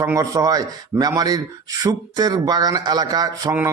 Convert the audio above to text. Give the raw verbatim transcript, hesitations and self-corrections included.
সংঘর্ষ হয়। মেমারির সুক্তের বাগান এলাকা সংলগ্ন।